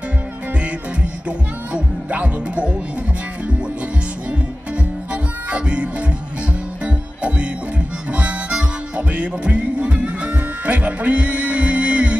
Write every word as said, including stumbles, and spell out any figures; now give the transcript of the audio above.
Baby, please don't go down to New Orleans if you know I love you so. Oh, baby, please. Oh, baby, please. Oh, baby, please. Baby, please.